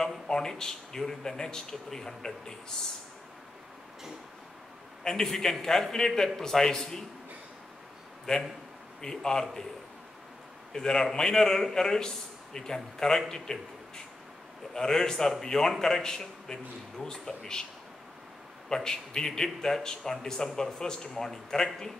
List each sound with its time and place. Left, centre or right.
0.3 s speech: centre
5.0 s speech: centre
9.0 s speech: centre
10.7 s a man's voice: centre
18.8 s speech: centre